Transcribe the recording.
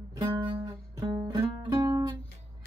(no speech)